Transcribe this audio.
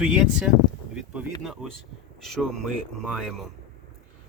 Псується, відповідно, ось що ми маємо.